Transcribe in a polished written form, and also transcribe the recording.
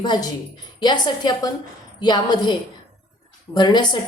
भाजी. यासाठी आपण यामध्ये भरण्यासाठी.